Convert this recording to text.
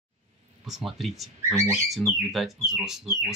Посмотрите, вы можете наблюдать взрослую